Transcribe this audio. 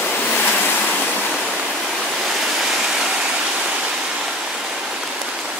(no speech)